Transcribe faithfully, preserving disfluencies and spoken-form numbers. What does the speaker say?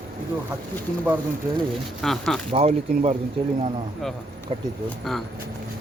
ಇದು ಹಕ್ಕಿ ತಿನ್ನಬಾರ್ದು ಅಂತೇಳಿ, ಹಾಂ ಹಾಂ ಬಾವಲಿ ತಿನ್ನಬಾರ್ದು ಅಂತೇಳಿ ನಾನು ಓಹೋ ಕಟ್ಟಿದ್ದು. ಹಾಂ.